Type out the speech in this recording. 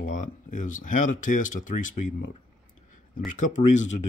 A lot is how to test a 3-speed motor. And there's a couple reasons to do.